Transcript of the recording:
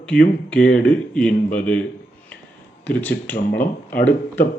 கேடு என்பது. திருச்சிற்றம்பலம். அடுத்த.